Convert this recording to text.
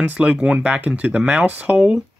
Winslow going back into the mouse hole.